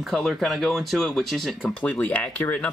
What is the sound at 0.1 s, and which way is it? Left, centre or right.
Speech, centre.